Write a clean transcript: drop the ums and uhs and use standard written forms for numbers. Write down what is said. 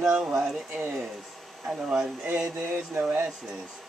Know what it is. I know what it is. There's no S's.